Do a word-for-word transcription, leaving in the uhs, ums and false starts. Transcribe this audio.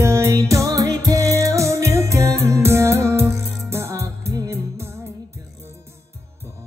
Đời trôi theo níu chân nhau, bạc thêm mái đầu.